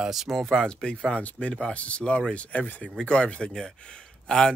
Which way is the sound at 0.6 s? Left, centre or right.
Centre.